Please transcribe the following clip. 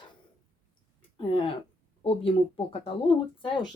Об'єму по каталогу це вже.